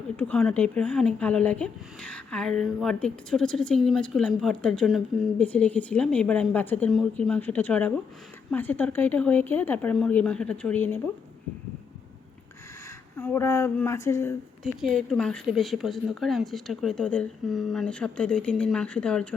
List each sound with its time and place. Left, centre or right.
0.2 s a woman's voice: centre
13.1 s a woman's voice: centre